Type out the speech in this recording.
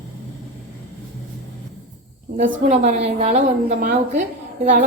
இந்த ஸ்பூனை பாருங்கள், இந்த அளவு இந்த மாவுக்கு இந்த அளவு.